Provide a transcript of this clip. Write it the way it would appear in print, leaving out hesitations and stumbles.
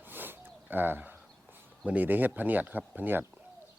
มื้อนี้ได้เฮ็ดพะเนียดครับพะเนียด